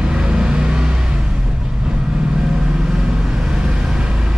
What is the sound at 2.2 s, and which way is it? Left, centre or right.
Vehicle, centre.